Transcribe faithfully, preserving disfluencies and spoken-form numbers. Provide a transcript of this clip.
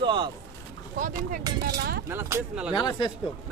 কদিন থাকবে মেলা? মেলা শেষ, মেলা মেলা শেষ তো।